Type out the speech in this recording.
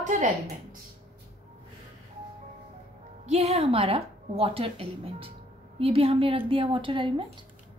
Water element, ये है हमारा वाटर एलिमेंट, ये भी हमने रख दिया वाटर एलिमेंट।